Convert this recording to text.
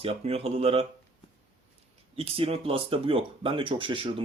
Yapmıyor halılara. X20 Plus'ta bu yok. Ben de çok şaşırdım.